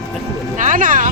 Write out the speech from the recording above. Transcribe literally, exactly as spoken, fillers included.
না না।